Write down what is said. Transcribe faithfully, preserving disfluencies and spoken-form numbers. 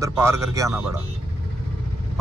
पार करके आना पड़ा।